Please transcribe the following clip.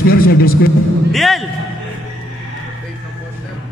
Square, service square. Diel!